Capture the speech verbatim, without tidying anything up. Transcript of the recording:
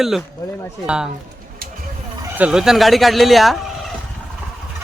हा. चल, रोहितान गाडी काढलेली हा.